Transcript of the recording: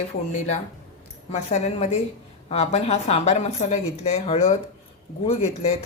फोडणीला मसाल्यांमध्ये आपण हा सांबार मसाला घेतला आहे, हळद, गूळ घेतला आहे.